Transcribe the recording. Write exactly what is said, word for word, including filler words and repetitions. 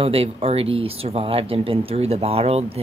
They've already survived and been through the battle.